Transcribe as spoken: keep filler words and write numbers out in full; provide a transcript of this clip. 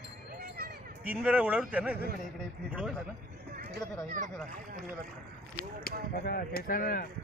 तीन वेळा उडवते ना इथे? इकडे इकडे इकडे उडवायचं ना? इकडे फिरा, इकडे फिरा, पूर्वेला फिरा. बघा, देताना.